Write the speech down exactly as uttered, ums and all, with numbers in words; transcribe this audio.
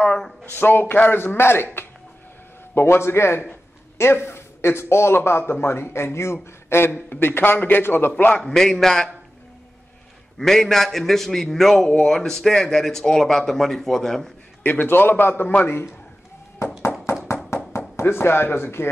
Are so charismatic. But once again, if it's all about the money and you and the congregation or the flock may not may not initially know or understand that it's all about the money for them. If it's all about the money, this guy doesn't care.